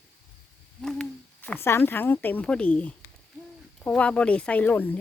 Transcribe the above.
สามถังเต็มพอดี เพราะว่าบริใส่หล่น